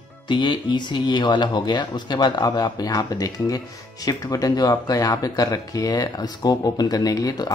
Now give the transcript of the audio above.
तो ये ई से ये वाला हो गया। उसके बाद अब आप यहाँ पे देखेंगे शिफ्ट बटन जो आपका यहाँ पे कर रखी है स्कोप ओपन करने के लिए, तो।